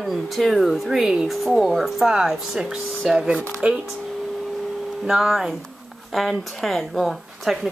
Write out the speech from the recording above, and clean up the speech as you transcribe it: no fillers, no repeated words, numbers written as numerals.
1, 2, 3, 4, 5, 6, 7, 8, 9, and 10. Well, technically.